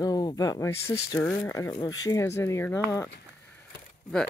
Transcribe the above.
Know about my sister. I don't know if she has any or not. But